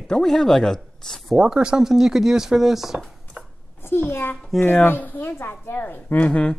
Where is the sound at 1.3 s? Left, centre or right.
Centre.